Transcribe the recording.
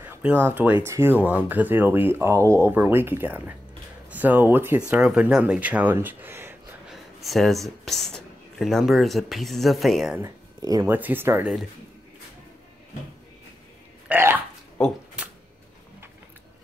We don't have to wait too long because it'll be all over a week again. So let's get started with the Nutmeg Challenge. It says, psst, your number is a piece of a fan. And let's get started. Ah! Oh.